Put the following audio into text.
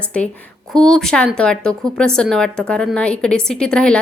असते. खूप शांत वाटतं, खूप प्रसन्न वाटतं, कारण ना इकडे सिटीत राहिला.